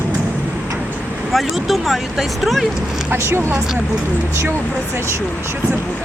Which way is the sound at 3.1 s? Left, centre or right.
Right.